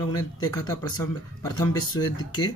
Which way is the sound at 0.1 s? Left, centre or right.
Centre.